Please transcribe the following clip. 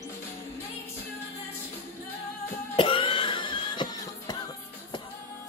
Make sure that you know.